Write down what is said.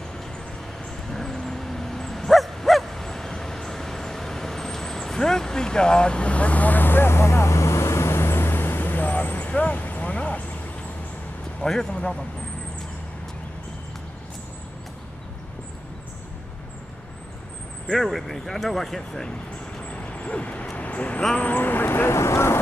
Truth be God, universe one itself. Why not? In God we trust. Why not? Oh, here's something else I'm going to do. Bear with me. I know I can't sing. It only takes